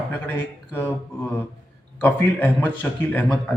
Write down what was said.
आपल्याकडे एक कफील अहमद शकील अहमद.